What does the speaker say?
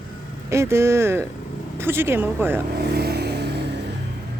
애들 푸지게 먹어요.